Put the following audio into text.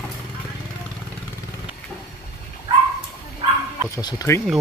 Kurz was zu trinken.